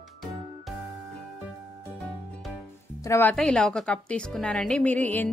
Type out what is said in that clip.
తర్వాత ఇలా ఒక కప్ తీసుకున్నానండి. మీరు